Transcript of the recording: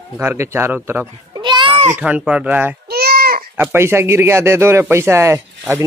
घर के चारों तरफ काफी ठंड पड़ रहा है। अब पैसा गिर गया, दे दो रे, पैसा है अभी।